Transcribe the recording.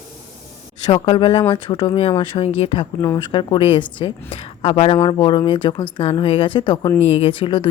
সকালবেলা আমার ছোটো মেয়ে আমার সঙ্গে গিয়ে ঠাকুর নমস্কার করে এসছে। আবার আমার বড় মেয়ে যখন স্নান হয়ে গেছে তখন নিয়ে গেছিলো।